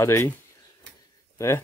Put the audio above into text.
Aí, certo?